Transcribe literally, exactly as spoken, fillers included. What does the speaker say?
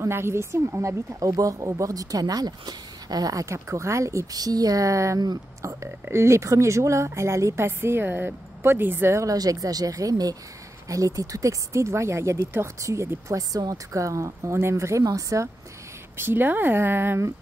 On est arrivé ici, on, on habite au bord, au bord du canal, euh, à Cap Coral. Et puis, euh, les premiers jours, là, elle allait passer, euh, pas des heures, là, j'exagérais, mais elle était toute excitée de voir, il y a, il y a des tortues, il y a des poissons, en tout cas, on, on aime vraiment ça. Puis là, euh,